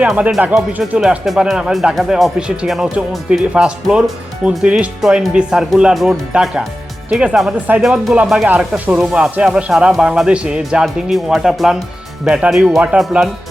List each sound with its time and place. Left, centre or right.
0.0 s speech: centre
0.4 s speech: centre
4.9 s speech: centre